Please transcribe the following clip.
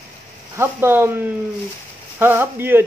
Hấp bia.